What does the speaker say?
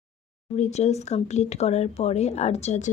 Rituals complete করার পরে আর যা যা।